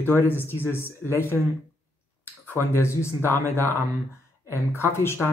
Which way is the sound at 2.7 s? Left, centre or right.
Left.